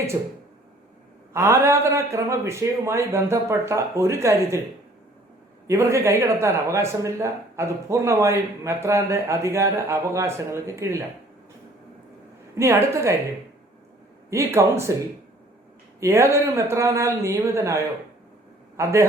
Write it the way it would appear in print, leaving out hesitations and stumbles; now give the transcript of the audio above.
പ്രത്യേകിച്ചും ആരാധനാക്രമ വിഷയവുമായി ബന്ധപ്പെട്ട ഒരു കാര്യത്തിൽ ഇവർക്ക് കൈകടത്താൻ അവകാശമില്ല. അത് പൂർണ്ണമായും മെത്രാന്റെ അധികാര അവകാശങ്ങൾക്ക് കീഴിലാണ്. ഇനി അടുത്ത കാര്യം, ഈ കൗൺസിൽ ഏതൊരു മെത്രാനാൽ നിയമിതനായോ അദ്ദേഹം.